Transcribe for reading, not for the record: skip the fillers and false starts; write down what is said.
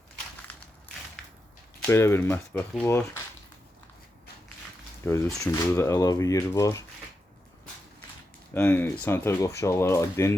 Belə bir mətbəxi var. Gördüyünüz kimi burada da əlavə yer var. Yəni sanitar qovşaqları adden.